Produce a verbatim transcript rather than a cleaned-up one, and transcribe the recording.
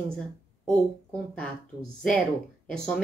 Ou contato zero. É somente